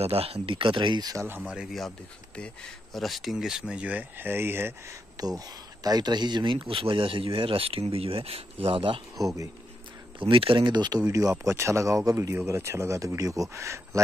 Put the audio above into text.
ज़्यादा दिक्कत रही इस साल हमारे भी। आप देख सकते हैं रस्टिंग इसमें जो है ही है, तो टाइट रही ज़मीन, उस वजह से जो है रस्टिंग भी जो है ज़्यादा हो गई। तो उम्मीद करेंगे दोस्तों वीडियो आपको अच्छा लगा होगा। वीडियो अगर अच्छा लगा तो वीडियो को लाइक।